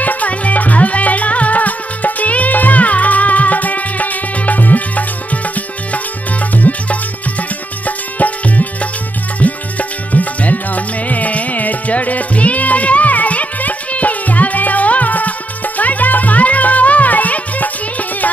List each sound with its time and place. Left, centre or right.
0.0 s music: left
6.5 s music: left